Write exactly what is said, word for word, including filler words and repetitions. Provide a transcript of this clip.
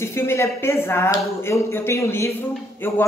Esse filme ele é pesado, eu, eu tenho o livro, eu gosto.